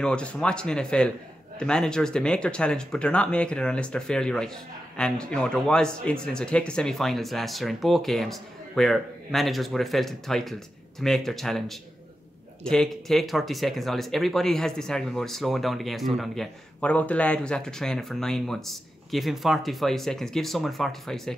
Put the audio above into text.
Just from watching NFL, the managers, they make their challenge, but they're not making it unless they're fairly right. And there was incidents, I take the semi-finals last year in both games, where managers would have felt entitled to make their challenge. Yeah. Take 30 seconds and all this. Everybody has this argument about slowing down the game, slowing down the game. What about the lad who's after training for 9 months? Give him 45 seconds. Give someone 45 seconds.